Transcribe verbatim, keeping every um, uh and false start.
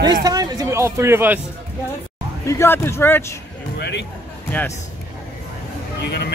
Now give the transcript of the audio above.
This time it's gonna be all three of us. You got this, Rich. You ready? Yes. You're gonna